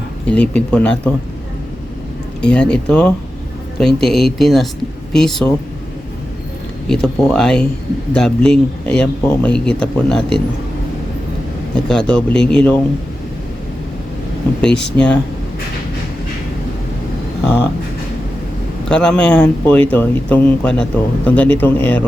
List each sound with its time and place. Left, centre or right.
0.3 s speech: centre
2.4 s speech: centre
6.8 s speech: centre
11.9 s speech: centre
14.6 s speech: centre
18.9 s a man's voice: centre